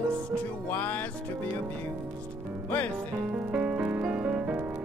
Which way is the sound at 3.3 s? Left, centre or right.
Right.